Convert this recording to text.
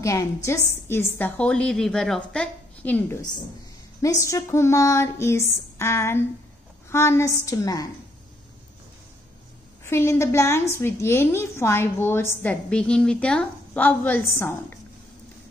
Ganges is the holy river of the Hindus. Mr. Kumar is an honest man. Fill in the blanks with any five words that begin with a vowel sound.